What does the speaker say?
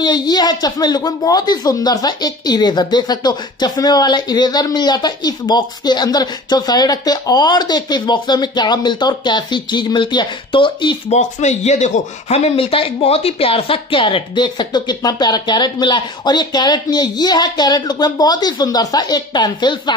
ये है चश्मे लुक में बहुत ही सुंदर सा एक इरेजर, देख सकते हो चश्मे वाला इरेजर मिल जाता है इस बॉक्स के अंदर। चलो साइड रखते हैं और देखते हैं इस बॉक्स में हमें क्या मिलता है और कैसी चीज मिलती है। तो इस बॉक्स में ये देखो हमें मिलता है एक बहुत ही प्यारा सा कैरेट, देख सकते हो कितना प्यारा कैरेट मिला है। और ये कैरेट नहीं है, ये है कैरेट लुक में बहुत ही सुंदर सा एक पेंसिल।